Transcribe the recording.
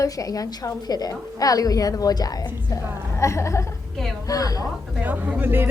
လို့ရှိရင်အရမ်း charm ဖြစ်တယ်အဲ့ဒါလေးကိုအရမ်းသဘောကျတယ် ကဲမမနော်တပည့် မနေ။